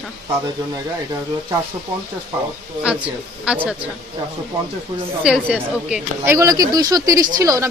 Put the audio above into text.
তাদের জন্য এটা হলো 450 পাওয়ার। আচ্ছা আচ্ছা আচ্ছা, 450 পর্যন্ত সেলসিয়াস। ওকে, এগুলো কি 230 ছিল না?